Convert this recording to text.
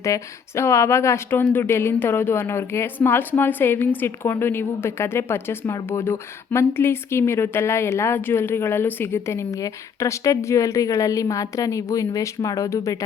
So ಆವಾಗ ಅಷ್ಟೊಂದು ದುಡ್ಡು ಎಲ್ಲಿಂದ ತರೋದು ಅನ್ನೋರಿಗೆ small small savings ಇಟ್ಕೊಂಡು ನೀವು ಬೇಕಾದರೆ ಪರ್ಚೇಸ್ ಮಾಡ್ಬೋದು. ಮಂತ್ಲಿ ಸ್ಕೀಮ್ ಇರುತ್ತಲ್ಲ, ಎಲ್ಲ ಜ್ಯುವೆಲ್ರಿಗಳಲ್ಲೂ ಸಿಗುತ್ತೆ ನಿಮಗೆ. ಟ್ರಸ್ಟೆಡ್ ಜ್ಯುವೆಲ್ರಿಗಳಲ್ಲಿ ಮಾತ್ರ ನೀವು ಇನ್ವೆಸ್ಟ್ ಮಾಡೋದು ಬೆಟರ್.